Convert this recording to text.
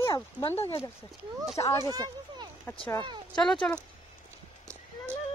अब बंद हो गया इधर से। अच्छा आगे से, अच्छा चलो चलो।